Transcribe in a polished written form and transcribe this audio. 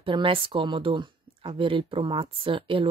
Per me è scomodo avere il Promaz e allora.